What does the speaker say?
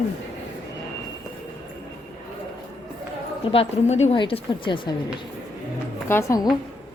तर बाथरूममध्ये व्हाईटच फरशी असावी रोज. का सांगू?